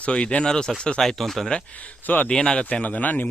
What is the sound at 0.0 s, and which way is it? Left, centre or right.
Speech, centre.